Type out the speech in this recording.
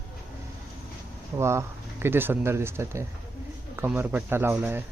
वा, किती सुंदर दिसतंय ते. कमरपट्टा लावलाय.